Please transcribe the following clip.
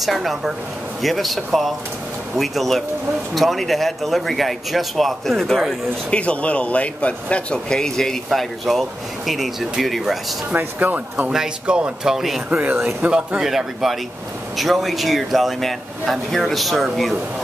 Our number. Give us a call. We deliver. Tony, the head delivery guy, just walked in the door. There he is. He's a little late, but that's okay. He's 85 years old. He needs his beauty rest. Nice going, Tony. Nice going, Tony. Yeah, really. Don't forget, everybody. Joey G, your deli man. I'm here to serve you.